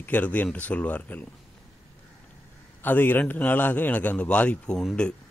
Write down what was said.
என்று சொல்வார்கள். அது 2 நாளாக எனக்கு அந்த பாதிப்பு உண்டு.